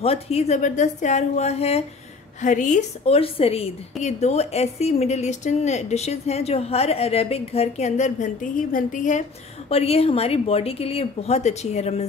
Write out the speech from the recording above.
बहुत ही ज़बरदस्त तैयार हुआ है। हरीस और सरीद, ये दो ऐसी middle eastern dishes हैं जो हर अरेबिक घर के अंदर बनती ही बनती है और ये हमारी बॉडी के लिए बहुत अच्छी है।